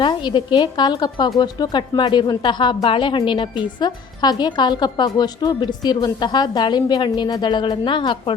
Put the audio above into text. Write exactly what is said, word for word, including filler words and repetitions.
ಇದಕ್ಕೆ ಕಾಲು ಕಪ್ ಆಗುವಷ್ಟು ಕಟ್ ಮಾಡಿರುವಂತಹ ಬಾಳೆಹಣ್ಣಿನ ಪೀಸ್, ಹಾಗೆ ಕಾಲು ಕಪ್ ಆಗುವಷ್ಟು ಬಿಡಿಸಿರುವಂತಹ ದಾಳಿಂಬೆ ಹಣ್ಣಿನ ದಳಗಳನ್ನು ಹಾಕ್ಕೊಳ್ಳೋಣ.